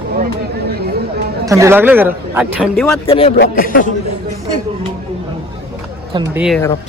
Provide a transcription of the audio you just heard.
थंडी लागली का? थंडी वाजते नाही ब्लॉक. थंडी आहे.